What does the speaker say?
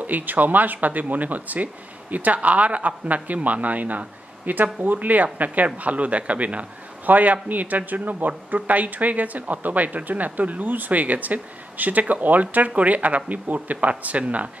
এই 6 মাস বাদে মনে হচ্ছে এটা আর আপনাকে মানায় না, এটা পরলে আপনাকে আর ভালো দেখাবে না। হয় আপনি এটার জন্য বড্ড টাইট হয়ে গেছেন, অথবা এটার জন্য এত লুজ হয়ে গেছেন সেটাকে অল্টার করে আর আপনি পরতে পারছেন না।